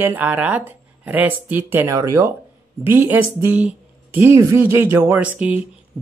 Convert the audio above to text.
Arat, Resty Tenorio, BSD, TVJ Jaworski,